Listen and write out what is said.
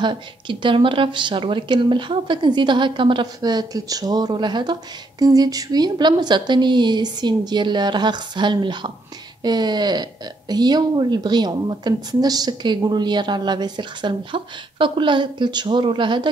كيدار مرة في الشهر، ولكن الملحة فكنزيدها هكا مرة في 3 شهور ولا هذا، كنزيد شوية بلا ما تعطيني signe ديال راها خصها الملحة. هي وال brillant ما كنتسناش كيقولوا لي راه la vaisselle خصها الملحة، فكل 3 شهور ولا هذا.